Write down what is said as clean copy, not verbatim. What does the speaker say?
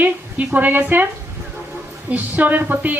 কি করে গেছেন? ঈশ্বরের প্রতি।